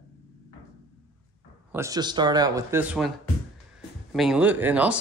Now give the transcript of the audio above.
Let's just start out with this one. I mean, look, and also